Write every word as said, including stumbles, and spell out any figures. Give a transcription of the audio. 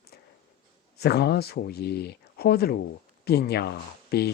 စကားဆိုရေးဟောသလိုပညာပေး။